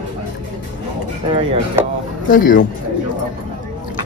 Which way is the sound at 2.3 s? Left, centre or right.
Left.